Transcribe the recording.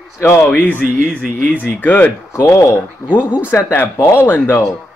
Oh, easy, easy, easy. Good goal. Who sent that ball in, though?